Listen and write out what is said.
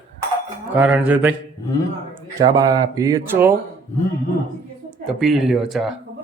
કારણ છે ભાઈ, ચા બા પીએ છો તો પી લ્યો ચા.